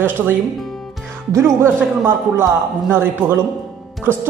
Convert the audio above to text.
ശ്രേഷ്ഠതയും ദുരുപദേഷ്ടാക്കന്മാർക്കുള്ള മുന്നറിയിപ്പുകളും ക്രിസ്തു.